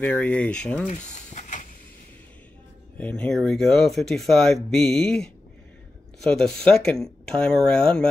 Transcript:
Variations. And here we go, 55B. So the second time around,